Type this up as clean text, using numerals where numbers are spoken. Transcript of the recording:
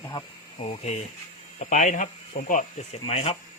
นะครับ โอเค ต่อไปนะครับ ผมก็จะเสียบไม้ครับ